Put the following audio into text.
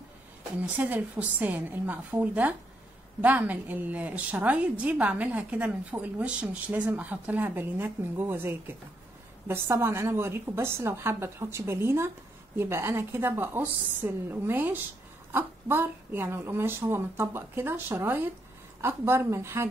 ان صدر الفستان المقفول ده بعمل الشرايط دي بعملها كده من فوق الوش، مش لازم أحط لها بالينات من جوه زي كده. بس طبعا أنا بوريكم، بس لو حابة تحطي بالينه يبقى أنا كده بقص القماش أكبر، يعني القماش هو متطبق كده شرايط أكبر من حجم.